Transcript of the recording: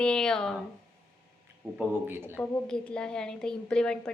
उपभोग घेतला. उपभोग घेतला आहे आणि ते इम्प्लिमेंट पण.